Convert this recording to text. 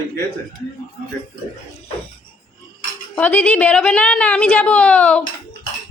ও দিদি বেরোবে না? না আমি যাব।